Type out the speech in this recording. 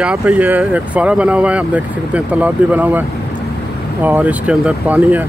यहाँ पे ये एक फव्वारा बना हुआ है, आप देख सकते हैं तालाब भी बना हुआ है और इसके अंदर पानी है।